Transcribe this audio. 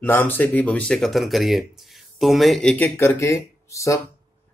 नाम से भी भविष्य कथन करिए। तो मैं एक एक करके सब।